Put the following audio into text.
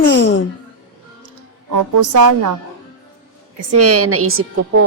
Eh. Opo, sana. Kasi naisip ko po,